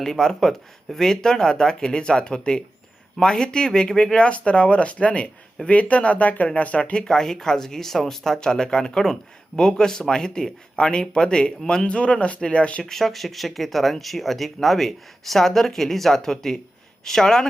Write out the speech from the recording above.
मार्फत वेतन अदा केले जात होते. माहिती वेगवेगळ्या स्तरावर असल्याने वेतन अदा करण्यासाठी काही खाजगी संस्था चालकांकडून बोगस माहिती आणि पदे मंजूर नसलेल्या शिक्षक शिक्षकेतरांची अधिक नावे सादर केली जात होती. शाळां.